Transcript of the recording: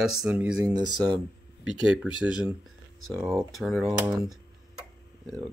I'm using this BK Precision, so I'll turn it on. It'll